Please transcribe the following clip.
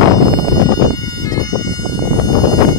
(no speech)